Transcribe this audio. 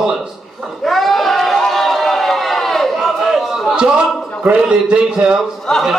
John, grab their details.